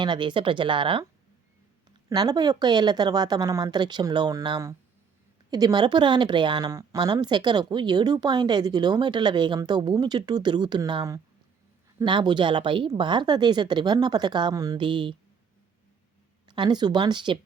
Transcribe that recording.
దేశ ప్రజలారా, 41 ఏళ్ల తర్వాత మనం అంతరిక్షంలో ఉన్నాం. ఇది మరపురాని ప్రయాణం. మనం సెకనుకు 7.5 కిలోమీటర్ల వేగంతో భూమి చుట్టూ తిరుగుతున్నాం. నా భుజాలపై భారతదేశ త్రివర్ణ పతాకం ఉంది అని శుభాంశు చెప్పారు.